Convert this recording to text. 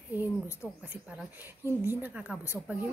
Gusto ko kasi parang hindi nakakabusog. Pag yung